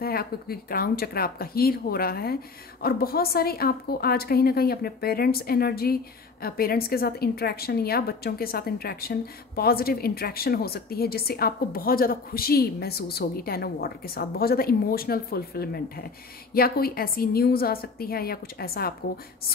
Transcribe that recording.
है आपको, क्योंकि क्राउन चक्र आपका हील हो रहा है। और बहुत सारे आपको आज कहीं ना कहीं अपने parents energy, parents के साथ इंटरेक्शन या बच्चों के साथ interaction, positive interaction हो सकती है, जिससे आपको बहुत ज़्यादा खुशी महसूस होगी। Ten of water के साथ बहुत ज़्यादा इमोशनल फुलफिलमेंट है, या कोई ऐसी न्यूज़ आ सकती है या कुछ ऐसा आपको।